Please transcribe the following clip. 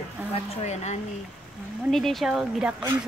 Batchoy an ani. Mo ni di siya gidakon.